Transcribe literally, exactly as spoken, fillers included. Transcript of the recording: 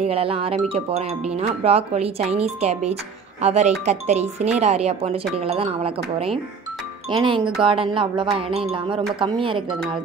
செடிகளெல்லாம் ஆரம்பிக்க போகிறேன் அப்படின்னா broccoli, Chinese cabbage, அவரை, கத்தரி, சினேராரியா போன்ற செடிகளை தான் நான் வளர்க்க போகிறேன். ஏன்னா எங்கள் கார்டனில் அவ்வளோவா இடம் இல்லாமல் ரொம்ப கம்மியாக இருக்கிறதுனால.